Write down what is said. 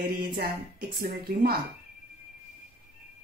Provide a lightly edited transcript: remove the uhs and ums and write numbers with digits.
There is an exclamatory mark.